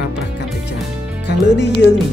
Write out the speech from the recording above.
ប្រាស់កាន់តែច្រើន។ ខាងលើនេះយើងនិ